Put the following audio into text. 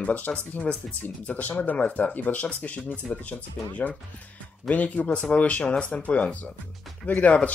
Warszawskich Inwestycji, Zapraszamy do Metra i Warszawskiej Średnicy 2050 wyniki uplasowały się następująco. Wygrała.